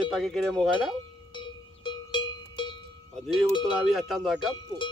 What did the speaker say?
¿Para qué queremos ganado? Cuando yo llevo toda la vida estando a campo.